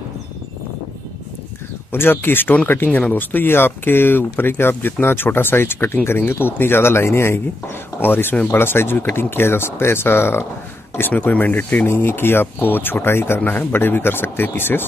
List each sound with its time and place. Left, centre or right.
1.9 s speech: left